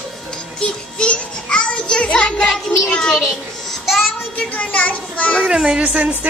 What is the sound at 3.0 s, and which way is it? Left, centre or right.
Speech, centre.